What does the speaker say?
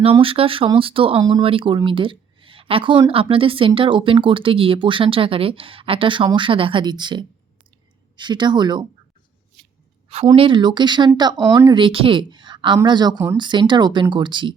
নমস্কার সমস্ত অঙ্গনওয়াড়ি কর্মীদের। এখন আপনাদের সেন্টার ওপেন করতে গিয়ে পোষণ ট্র্যাকারে একটা সমস্যা দেখা দিচ্ছে। সেটা হলো ফোনের লোকেশানটা অন রেখে আমরা যখন সেন্টার ওপেন করছি।